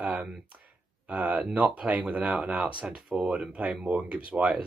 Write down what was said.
Not playing with an out-and-out centre forward and playing Morgan Gibbs-White as